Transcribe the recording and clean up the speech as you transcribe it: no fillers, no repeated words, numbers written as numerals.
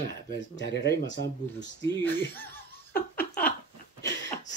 به طریقه مثلا بروسلی.